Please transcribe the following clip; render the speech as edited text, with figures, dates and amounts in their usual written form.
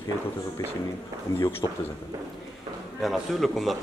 Tot de Europese Unie, om die ook stop te zetten? Ja, natuurlijk, omdat